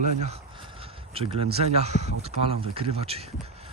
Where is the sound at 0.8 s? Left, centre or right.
Centre.